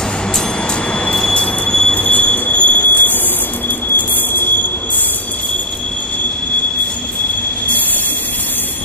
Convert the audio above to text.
(no speech)